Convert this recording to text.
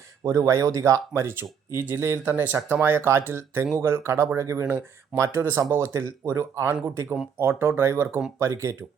ഒരു വയോധിക മരിച്ചു. ഈ ജില്ലയിൽ തന്നെ ശക്തമായ കാറ്റിൽ തെങ്ങുകൾ കടപുഴകി വീണ് മറ്റൊരു സംഭവത്തിൽ ഒരു ആൺകുട്ടിക്കും ഓട്ടോ ഡ്രൈവർക്കും പരിക്കേറ്റു.